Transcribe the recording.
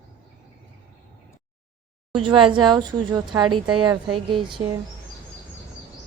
પૂજવા જાઉં છું. જો થાળી તૈયાર થઈ ગઈ છે.